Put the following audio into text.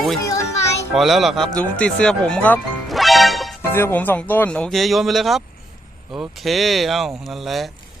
อุ้ย โยนไหม พอแล้วเหรอครับ ดูติดเสื้อผมครับ ติดเสื้อผมสองต้น โอเคโยนไปเลยครับ โอเค เอ้านั่นแหละ